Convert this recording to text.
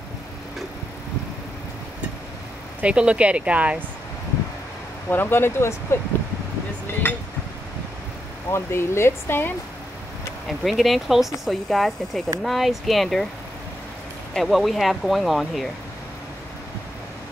Take a look at it, guys. What I'm going to do is put this lid on the lid stand and bring it in closer so you guys can take a nice gander at what we have going on here.